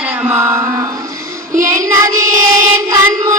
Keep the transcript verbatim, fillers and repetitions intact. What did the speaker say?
என் நதியே, என் கண்முன்.